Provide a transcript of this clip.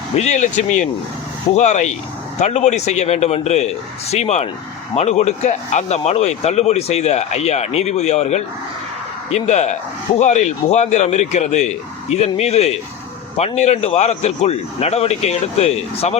விஜயலட்சுமியின் புகாரை தள்ளுபடி செய்ய வேண்டும் என்று சீமான் மனு கொடுக்க, அந்த மனுவை தள்ளுபடி செய்த ஐயா நீதிபதி அவர்கள், இந்த புகாரில் முகாந்திரம் இருக்கிறது, இதன் மீது 12 வாரத்திற்குள் நடவடிக்கை எடுத்து.